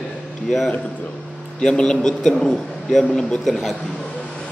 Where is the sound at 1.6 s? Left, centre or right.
Centre.